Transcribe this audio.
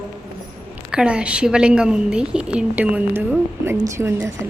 ఇక్కడ శివలింగం ఉంది ఇంటి ముందు, మంచిగా ఉంది అసలు.